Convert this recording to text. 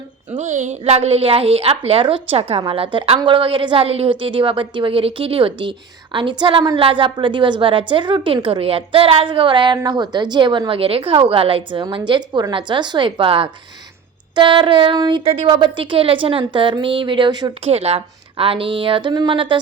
मी लागलेली आहे आपल्या रोजच्या कामाला. तर आंघोळ वगैरे झालेली होती, दिवाबत्ती वगैरे केली होती आणि चला म्हणलं आज आपलं दिवसभराचे रुटीन करूया. तर आज गौरायांना होतं जेवण वगैरे खाऊ घालायचं, म्हणजेच पुरणाचा स्वयंपाक. तर इथं दिवाबत्ती केल्याच्या नंतर मी व्हिडिओ शूट केला आणि तुम्ही म्हणत